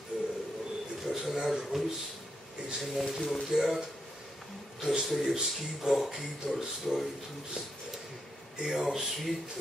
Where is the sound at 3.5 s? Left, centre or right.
Centre.